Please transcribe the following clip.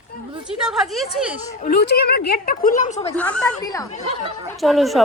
লুচিটা ভাজিয়েছিস? লুচি আমরা গেটটা খুললাম সবাই, ঝাঁট দিলাম। চলো।